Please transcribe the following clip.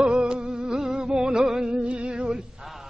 모는 일을.